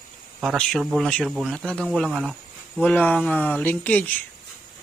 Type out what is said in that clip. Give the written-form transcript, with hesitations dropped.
Para sure ball na sure ball na talagang walang linkage.